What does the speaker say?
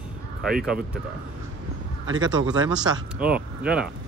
買いかぶってた。ありがとうございました。うん、じゃあな。